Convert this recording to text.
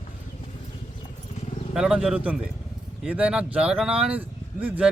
వెళ్ళడం జరుగుతుంది. ఏదైనా జరగనాని.